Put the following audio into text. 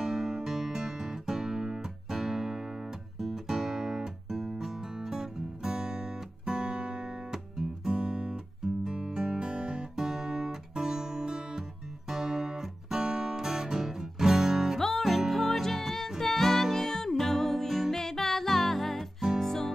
More important than you know, you made my life so